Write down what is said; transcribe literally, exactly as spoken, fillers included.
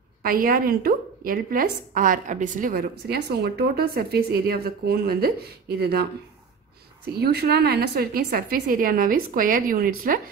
Pi r into L plus R அப்படி சொல்லி வரும், சரியா? ஸோ உங்கள் total surface area of the cone வந்து இதுதான். ஸோ யூஸ்வலாக நான் என்ன சொல்லியிருக்கேன்? Surface ஏரியானாவே square யூனிட்ஸில்.